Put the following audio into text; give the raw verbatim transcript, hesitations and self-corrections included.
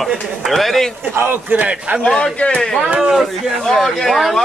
You ready? Okay, right. I'm ready. Okay. Okay. Okay.